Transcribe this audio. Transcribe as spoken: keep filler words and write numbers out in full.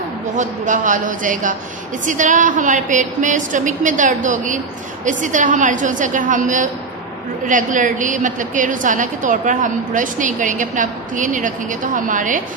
बहुत बुरा हाल हो जाएगा। इसी तरह हमारे पेट में, स्टमक में दर्द होगी। इसी तरह हमारे जो से अगर हम रेगुलरली, मतलब कि रोज़ाना के तौर पर हम ब्रश नहीं करेंगे, अपने आप को क्लीन नहीं रखेंगे, तो हमारे।